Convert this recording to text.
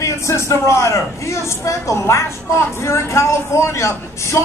System rider. He has spent the last month here in California.